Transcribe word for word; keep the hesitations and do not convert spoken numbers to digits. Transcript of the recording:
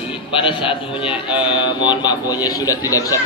Pada saat punya eh, mohon maaf pokoknya sudah tidak bisa.